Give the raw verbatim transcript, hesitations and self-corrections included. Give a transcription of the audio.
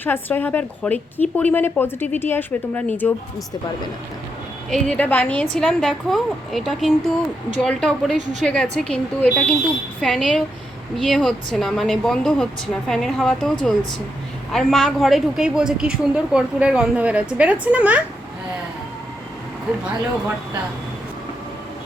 সাশ্রয় হবে, আর ঘরে কি পরিমাণে পজিটিভিটি আসবে তোমরা নিজেও বুঝতে পারবে না। এই যেটা বানিয়েছিলাম দেখো, এটা কিন্তু জলটা ওপরে শুষে গেছে, কিন্তু এটা কিন্তু ফ্যানের ইয়ে হচ্ছে না, মানে বন্ধ হচ্ছে না, ফ্যানের হাওয়াতেও চলছে। আর মা ঘরে ঢুকেই বলছে কি সুন্দর কর্পূরের গন্ধ বেরোচ্ছে। বেরোচ্ছে না মা? হ্যাঁ, খুব ভালো ঘরটা।